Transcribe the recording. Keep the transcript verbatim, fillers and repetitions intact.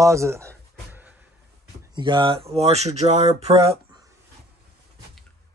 Closet. You got washer dryer prep.